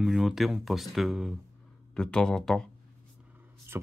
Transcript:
Communauté, on poste de temps en temps. Sur